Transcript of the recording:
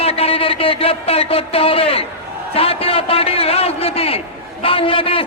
হামলাকারীদেরকে গ্রেপ্তার করতে হবে। জাতীয় পার্টির রাজনীতি বাংলাদেশ।